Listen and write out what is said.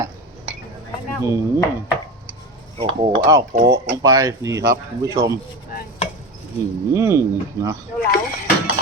อื้อหือ โอ้โหอ้าวโปะลงไปนี่ครับคุณผู้ชม นะ เกาเหลา